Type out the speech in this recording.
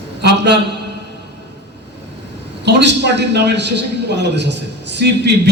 আপনার কমিউনিস্ট পার্টির নামের শেষে কিন্তু বাংলাদেশ আছে, সিপিবি।